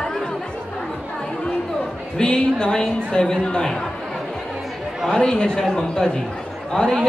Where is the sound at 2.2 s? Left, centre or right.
Left.